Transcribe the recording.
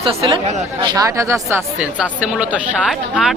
চাচ্ছিলেন? 60,000 চাচ্ছেন, চাচ্ছে মূলত 60, 8।